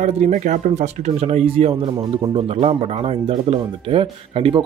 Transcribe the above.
இடத்துலையுமே captain first டென்ஷனாக ஈஸியாக வந்து நம்ம வந்து கொண்டு வந்துடலாம். பட் ஆனால் இந்த இடத்துல வந்துட்டு கண்டிப்பாக.